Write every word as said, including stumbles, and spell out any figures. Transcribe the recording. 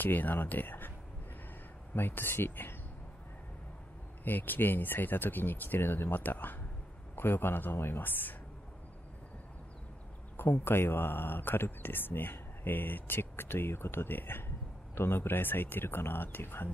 綺麗なので、毎年、えー、綺麗に咲いた時に来てるので、また来ようかなと思います。今回は軽くですね、えー、チェックということで、どのぐらい咲いてるかなっていう感じ。